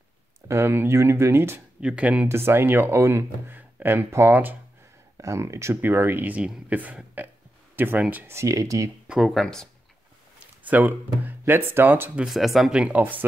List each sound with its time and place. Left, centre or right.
0.5 s speech: right
1.8 s speech: centre
2.2 s speech: right
5.1 s speech: right
8.3 s speech: right
9.0 s speech: centre
10.4 s speech: right
12.3 s speech: centre